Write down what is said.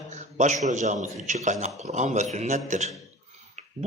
Başvuracağımız iki kaynak Kur'an ve sünnettir. Bu